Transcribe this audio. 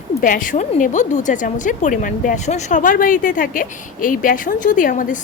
বেসন নেব 2 চা চামচের পরিমাণ। বেসন সবার বাড়িতে থাকে। এই বেসন যদি আমাদের